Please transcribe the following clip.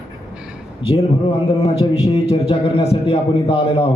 Gel भरो आंदोलनाच्या विषयी चर्चा करण्यासाठी आपण इथं आलेलो आहोत.